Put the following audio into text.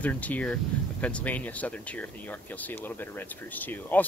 Southern tier of Pennsylvania, southern tier of New York, you'll see a little bit of red spruce too.